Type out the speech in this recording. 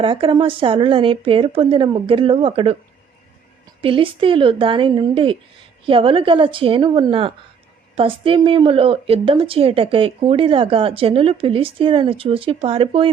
పరాక్రమశాలులని పేరు పొందిన ముగ్గురిలో ఒకడు. ఫిలిష్తీయులు దాని నుండి యవలు గల చేను ఉన్న పస్దమ్మీములో యుద్ధము చేయుటకై కూడిరాగా జనులు ఫిలిష్తీయులను చూచి పారిపోయి.